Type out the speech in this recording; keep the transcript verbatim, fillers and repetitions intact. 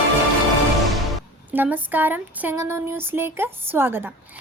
നമസ്കാരം, ചെങ്ങന്നൂർ ന്യൂസിലേക്ക് സ്വാഗതം.